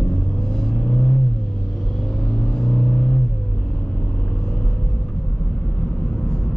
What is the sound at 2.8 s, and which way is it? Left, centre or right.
Vehicle, left.